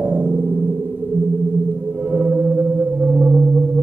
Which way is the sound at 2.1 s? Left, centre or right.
Right.